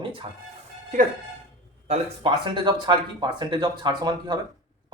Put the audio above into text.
ছাড়, ঠিক আছে? তাহলে পার্সেন্টেজ অফ ছাড় কি? পার্সেন্টেজ অফ ছাড় সমান কি হবে?